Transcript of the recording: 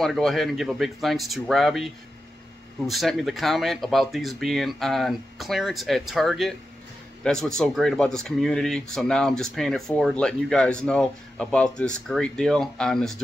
Want to go ahead and give a big thanks to Robbie, who sent me the comment about these being on clearance at Target. That's what's so great about this community. So now I'm just paying it forward, letting you guys know about this great deal on this.